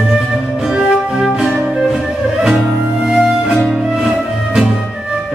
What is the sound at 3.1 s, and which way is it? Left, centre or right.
Music, centre.